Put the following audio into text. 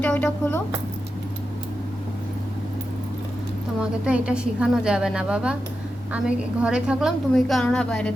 ওইটা খোলো। তোমাকে তো এটা শেখানো যাবে না বাবা। আমি ঘরে থাকলাম, তুমি কেননা বাইরে।